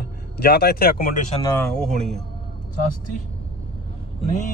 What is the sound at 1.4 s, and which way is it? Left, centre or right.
Speech, centre.